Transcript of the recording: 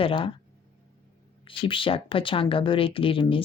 Şipşak paçanga böreklerimiz.